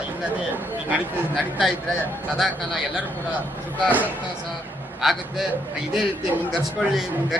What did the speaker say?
ಇಲ್ಲದೆ ನಡೀತಾ ಇದ್ದರೆ ಸದಾಕಾಲ ಎಲ್ಲರೂ ಕೂಡ ಸುಖ ಸಂತೋಷ ಆಗುತ್ತೆ. ಇದೇ ರೀತಿ ಮುಂದುವರ್ಸ್ಕೊಳ್ಳಿ.